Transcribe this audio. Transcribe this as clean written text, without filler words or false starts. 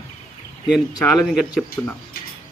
నేను ఛాలెంజ్ గట్టి చెప్తున్నా.